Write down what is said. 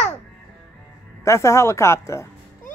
That's a helicopter.